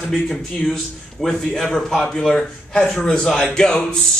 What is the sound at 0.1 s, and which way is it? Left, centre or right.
A man's voice, centre.